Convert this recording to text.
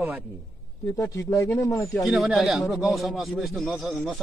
त्यो त ठिक लागेन मलाई त्यो। किनभने अहिले हाम्रो गाउँ समाजमा यस्तो नशा।